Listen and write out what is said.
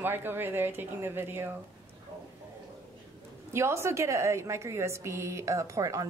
Mark over there taking the video. You also get a micro USB port on